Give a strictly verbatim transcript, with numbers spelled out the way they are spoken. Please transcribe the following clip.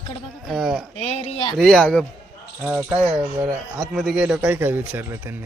अं, रिया गप. अं, काय बरं, आतमध्ये गेल्यावर काय काय विचारलं त्यांनी?